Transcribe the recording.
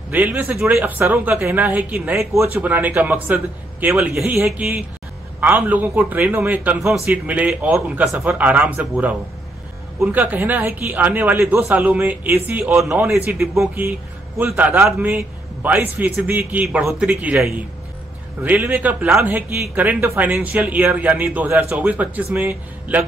Railway से जुड़े अफसरों का कहना है कि नए कोच बनाने का मकसद केवल यही है कि आम लोगों को ट्रेनों में कंफर्म सीट मिले और उनका सफर आराम से पूरा हो। उनका कहना है कि आने वाले 2 सालों में एसी और नॉन एसी डिब्बों की कुल तादाद में 22% की बढ़ोतरी की जाएगी। रेलवे का प्लान है कि current financial year यानी 2024-25 में।